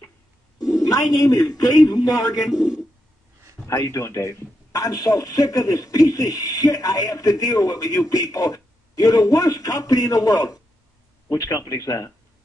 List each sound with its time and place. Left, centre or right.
0.6 s a sound: left
1.1 s a man's voice: left
3.6 s a man's voice: left